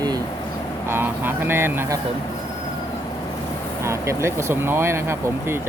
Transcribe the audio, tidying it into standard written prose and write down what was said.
ที่ หาคะแนนนะครับผม เก็บเล็กผสมน้อยนะครับผมที่จะ